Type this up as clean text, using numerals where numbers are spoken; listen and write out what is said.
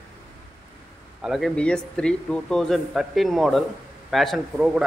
అలాగే BS3 2013 model Passion Pro కూడా.